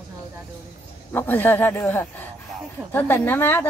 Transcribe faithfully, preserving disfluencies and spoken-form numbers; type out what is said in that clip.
Móc giờ ra đưa. Thơ tình hả má?